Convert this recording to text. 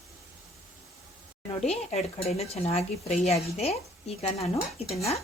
ನೋಡಿ, ಎರಡು ಕಡೆಯೂ ಚೆನ್ನಾಗಿ ಫ್ರೈ ಆಗಿದೆ. ಈಗ ನಾನು ಇದನ್ನು